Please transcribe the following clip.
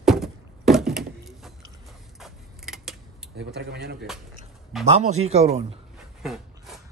¿Es para que mañana o qué? Vamos, sí, cabrón.